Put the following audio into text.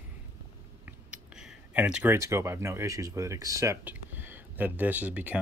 And it's a great scope. I have no issues with it, except that this has become